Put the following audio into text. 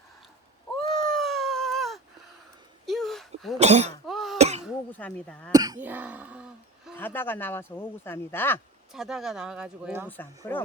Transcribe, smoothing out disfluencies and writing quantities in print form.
와, 593. 593이다. 이야. 자다가 나와서 593이다. 자다가 나와가지고요. 593. 그럼.